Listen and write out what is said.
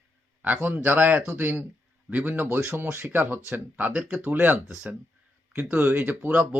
এখন যারা এতদিন বিভিন্ন বৈষম্য শিকার হচ্ছেন তাদেরকে তুলে আনতেছেন, কিন্তু এই যে পুরা।